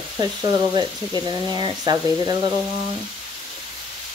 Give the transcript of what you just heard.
Pushed a little bit to get it in there, so I waited a little long.